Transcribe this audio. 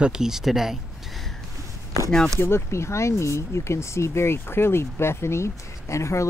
Cookies today. Now, if you look behind me, you can see very clearly Bethany and her.